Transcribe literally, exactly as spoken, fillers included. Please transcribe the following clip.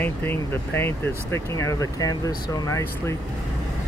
Painting, the paint is sticking out of the canvas so nicely.